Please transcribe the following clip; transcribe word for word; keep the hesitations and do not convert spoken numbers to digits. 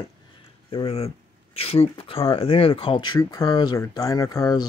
They were the troop car. I think they were called troop cars or diner cars.